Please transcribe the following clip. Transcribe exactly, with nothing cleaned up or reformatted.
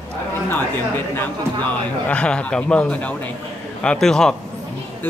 Anh nói tiếng Việt Nam cũng giỏi. À, cảm ơn. Ở đâu đấy? À, từ học. Từ.